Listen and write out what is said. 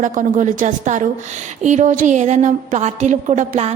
కొనుగోలు చేస్తారు. ఈరోజు ఏదైనా పార్టీలు కూడా ప్లాన్.